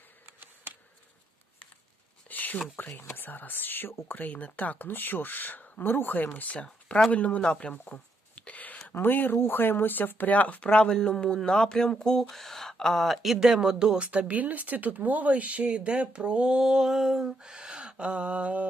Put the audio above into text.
Що Україна зараз? Що Україна? Так, ну що ж, ми рухаємося в правильному напрямку. Ми рухаємося в правильному напрямку, ідемо до стабільності. Тут мова ще йде про.